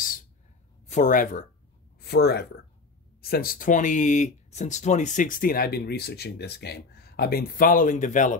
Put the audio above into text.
Forever. Forever. Since 2016, I've been researching this game. I've been following developers.